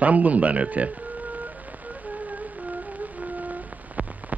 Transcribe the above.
Bundan öte.